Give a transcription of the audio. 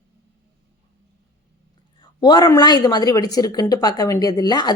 ஓரம்லாம் இது மாதிரி வெடிச்சிருக்குன்ட்டு பார்க்க வேண்டியதில்லை. அது.